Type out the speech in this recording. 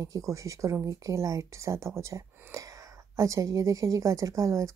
की कोशिश करूँगी कि लाइट ज़्यादा हो जाए। अच्छा, ये देखें जी, गाजर का हलवा।